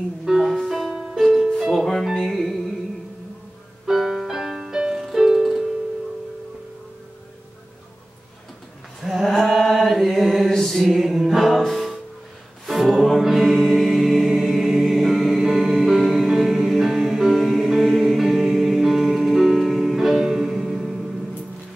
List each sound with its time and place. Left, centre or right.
0.2 s music: centre
3.8 s music: centre
9.0 s mantra: centre
10.9 s music: centre